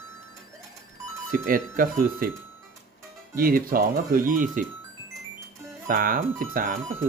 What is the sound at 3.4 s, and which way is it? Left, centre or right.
Speech, right.